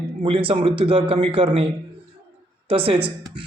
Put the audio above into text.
मुलींचा मृत्यूदर कमी करणे, तसेच.